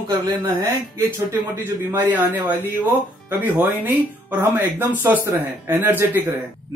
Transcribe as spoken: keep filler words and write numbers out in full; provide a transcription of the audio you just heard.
कर लेना है। ये छोटी मोटी जो बीमारियां आने वाली है वो कभी हो ही नहीं और हम एकदम स्वस्थ रहें, एनर्जेटिक रहें।